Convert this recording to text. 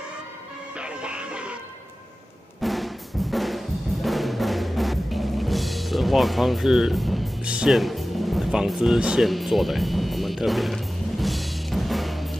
这画框是线纺织线做的，还蛮特别的。